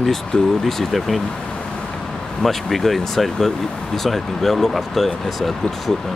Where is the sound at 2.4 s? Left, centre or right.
Centre.